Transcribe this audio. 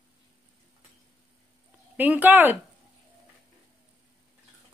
Lingkod.